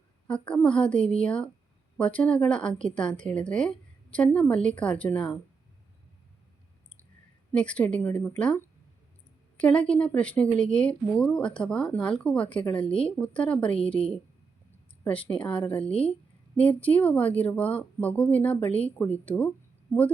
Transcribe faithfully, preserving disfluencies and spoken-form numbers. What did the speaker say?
ಅಕ್ಕ ಮಹಾದೇವಿಯ ವಚನಗಳ ಅಂಕಿತ ಅಂತ ಹೇಳಿದರೆ ಚನ್ನಮಲ್ಲಿಕಾರ್ಜುನ. ನೆಕ್ಸ್ಟ್ ಹೆಡ್ಡಿಂಗ್ ನೋಡಿ ಮಕ್ಕಳ, ಕೆಳಗಿನ ಪ್ರಶ್ನೆಗಳಿಗೆ ಮೂರು ಅಥವಾ ನಾಲ್ಕು ವಾಕ್ಯಗಳಲ್ಲಿ ಉತ್ತರ ಬರೆಯಿರಿ. ಪ್ರಶ್ನೆ ಆರರಲ್ಲಿ ನಿರ್ಜೀವವಾಗಿರುವ ಮಗುವಿನ ಬಳಿ ಕುಳಿತು.